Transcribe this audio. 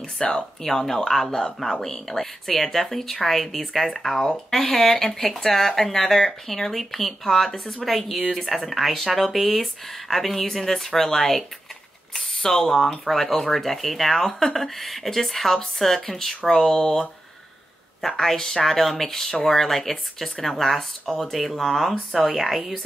So y'all know I love my wing. So yeah, definitely try these guys out. Ahead and picked up another Painterly paint pot. This is what I use as an eyeshadow base. I've been using this for like so long, for like over a decade now. It just helps to control the eyeshadow, make sure like it's just gonna last all day long. So yeah, I use